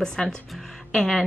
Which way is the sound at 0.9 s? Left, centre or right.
Centre.